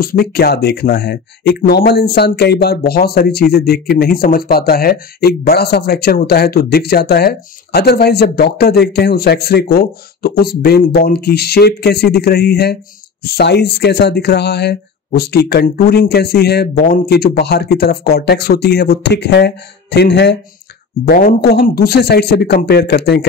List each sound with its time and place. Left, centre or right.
0.0 s speech: left